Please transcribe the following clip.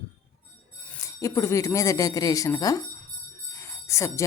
ఇప్పుడు వీటి మీద డెకరేషన్గా సబ్జా.